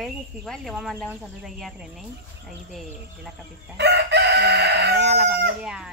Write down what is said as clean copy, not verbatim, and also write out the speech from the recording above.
Veces igual le voy a mandar un saludo ahí a René, ahí de la capital. Y también a la familia.